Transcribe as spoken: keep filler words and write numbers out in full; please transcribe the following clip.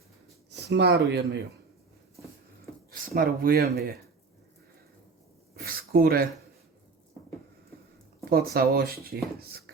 Smarujemy ją. Wsmarowujemy je w skórę po całości.